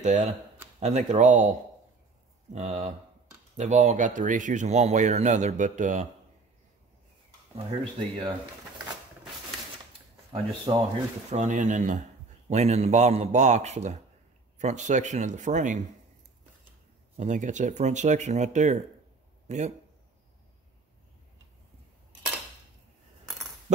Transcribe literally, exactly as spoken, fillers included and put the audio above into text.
That. I think they're all, uh, they've all got their issues in one way or another, but, uh, well, here's the, uh, I just saw, here's the front end and the laying in the bottom of the box for the front section of the frame. I think that's that front section right there. Yep.